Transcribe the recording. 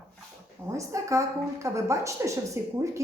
Ось така кулька. Ви бачите, що всі кульки